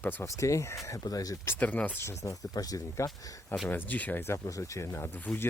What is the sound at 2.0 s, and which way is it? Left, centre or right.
Speech, left.